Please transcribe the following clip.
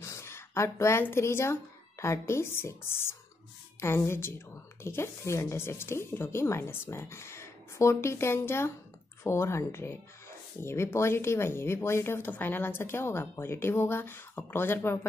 और 12 3 जा 36 एंड 0, ठीक है, 360 जो कि माइनस में है। 40 10 जा 400, ये भी पॉजिटिव है, ये भी पॉजिटिव, तो फाइनल आंसर क्या होगा, पॉजिटिव होगा। और क्लोजर प्रॉपर्टी।